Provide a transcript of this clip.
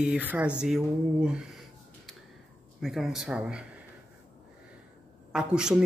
Fazer o... Como é que ela se fala? A customização.